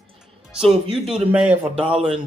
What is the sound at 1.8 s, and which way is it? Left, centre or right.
Speech, right.